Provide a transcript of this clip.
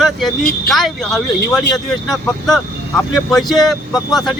यांनी काय हिवाळी अधिवेशनात फक्त आपले पैसे बकवासाठी.